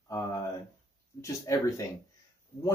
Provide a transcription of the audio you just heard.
Just everything.